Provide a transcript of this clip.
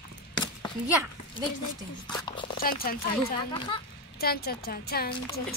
Ja, da ikusten. Txan, txan, txan, txan. Txan, txan, txan, txan, txan.